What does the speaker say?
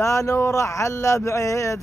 نور حل بعيد.